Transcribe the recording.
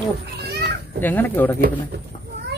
എങ്ങനെയൊക്കെ ഉടക്കിയിരുന്നത്?